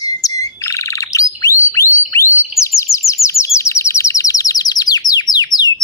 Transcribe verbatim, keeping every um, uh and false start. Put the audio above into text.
(no speech)